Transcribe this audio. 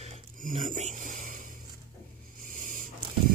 Not me.